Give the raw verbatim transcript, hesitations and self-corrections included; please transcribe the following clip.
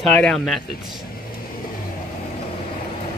Tie down methods.